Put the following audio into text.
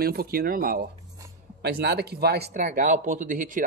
Um pouquinho normal, ó. Mas nada que vá estragar ao ponto de retirar.